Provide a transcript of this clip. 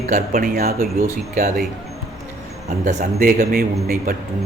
கற்பனையாக யோசிக்காதே. அந்த சந்தேகமே உன்னை